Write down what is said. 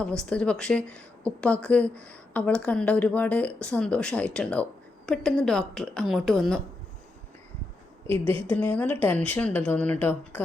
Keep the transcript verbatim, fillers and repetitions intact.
അവസ്ഥ. ഒരു പക്ഷേ ഉപ്പാക്ക് അവളെ കണ്ട ഒരുപാട് സന്തോഷമായിട്ടുണ്ടാവും. പെട്ടെന്ന് ഡോക്ടർ അങ്ങോട്ട് വന്നു. ഇദ്ദേഹത്തിന് നല്ല ടെൻഷൻ ഉണ്ടെന്ന് തോന്നുന്നു കേട്ടോ.